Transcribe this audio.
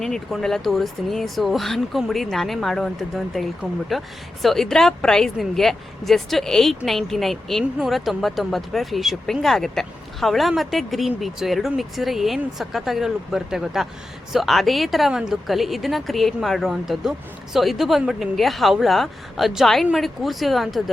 ಇಟ್ಕೊಂಡೆಲ್ಲ ತೋರಿಸ್ತೀನಿ. ಸೊ ಅನ್ಕೊಂಬಿಡಿ ನಾನೇ ಮಾಡುವಂಥದ್ದು ಅಂತ ಹೇಳ್ಕೊಂಬಿಟ್ಟು. ಸೊ ಇದರ ಪ್ರೈಸ್ ನಿಮಗೆ ಜಸ್ಟ್ 899, 899 ರೂಪಾಯಿ, ಫ್ರೀ ಶಿಪ್ಪಿಂಗ್ ಆಗುತ್ತೆ. ಹವಳ ಮತ್ತು ಗ್ರೀನ್ ಬೀಡ್ಸು ಎರಡು ಮಿಕ್ಸ್ ಇದ್ರೆ ಏನು ಸಖತ್ತಾಗಿರೋ ಲುಕ್ ಬರುತ್ತೆ ಗೊತ್ತಾ? ಸೊ ಅದೇ ಥರ ಒಂದು ಲುಕ್ಕಲ್ಲಿ ಇದನ್ನು ಕ್ರಿಯೇಟ್ ಮಾಡಿರುವಂಥದ್ದು. ಸೊ ಇದು ಬಂದ್ಬಿಟ್ಟು ನಿಮಗೆ ಹವಳ ಜಾಯಿನ್ ಮಾಡಿ ಕೂರಿಸಿರುವಂಥದ್ದು.